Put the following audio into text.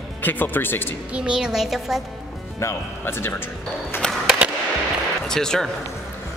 Kickflip 360. Do you mean a laser flip? No, that's a different trick. It's his turn.